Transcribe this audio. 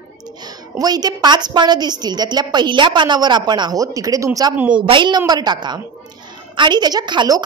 व इथे 5 पानं दिसतील, त्यातल्या पहिल्या पानावर आपण आहोत. तिकडे तुमचा मोबाईल नंबर टाका आणि त्याच्या खालोखाल.